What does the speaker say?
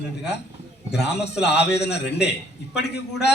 గ్రామస్తుల ఆవేదన రెండే. ఇప్పటికీ కూడా.